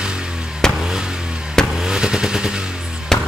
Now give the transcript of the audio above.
(no speech)